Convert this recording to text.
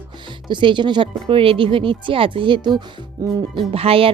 তো সেই জন্য ঝটপট করে রেডি হয়ে নিচ্ছি। আজকে যেহেতু ভাই আর